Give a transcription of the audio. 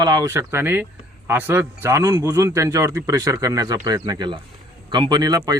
आवश्यकता नाही, असं जाणून बुजून त्यांच्यावरती प्रेशर करण्याचा प्रयत्न केला. कंपनीला पैसा.